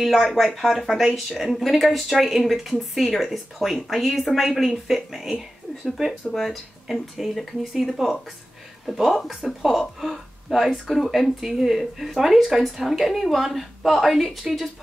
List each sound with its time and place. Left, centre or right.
0.0 s a woman's voice: centre
6.3 s speech: centre
7.2 s speech: centre
8.9 s speech: centre